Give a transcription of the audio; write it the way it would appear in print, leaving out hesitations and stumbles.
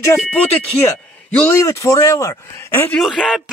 Just put it here. You leave it forever and you're happy.